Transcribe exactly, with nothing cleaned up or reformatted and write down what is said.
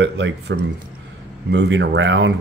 Like from moving around.